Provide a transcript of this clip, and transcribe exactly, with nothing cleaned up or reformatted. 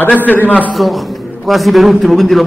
Adesso è rimasto quasi per ultimo, quindi lo